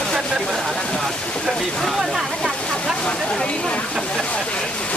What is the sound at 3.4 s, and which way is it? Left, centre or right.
Speech, left.